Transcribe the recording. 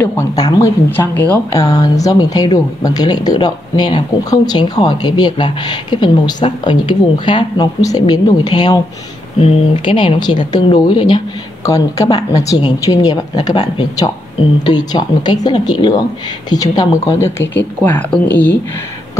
Được khoảng 80% cái gốc do mình thay đổi bằng cái lệnh tự động, nên là cũng không tránh khỏi cái việc là cái phần màu sắc ở những cái vùng khác nó cũng sẽ biến đổi theo. Cái này nó chỉ là tương đối thôi nhá. Còn các bạn mà chỉnh ảnh chuyên nghiệp là các bạn phải chọn, tùy chọn một cách rất là kỹ lưỡng thì chúng ta mới có được cái kết quả ưng ý.